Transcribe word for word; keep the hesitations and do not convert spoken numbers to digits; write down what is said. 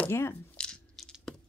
Yeah.